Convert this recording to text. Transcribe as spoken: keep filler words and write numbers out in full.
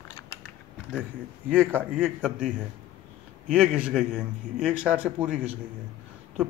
देखिए ये का ये गद्दी है, ये घिस गई है इनकी, एक साइड से पूरी घिस गई है। तो।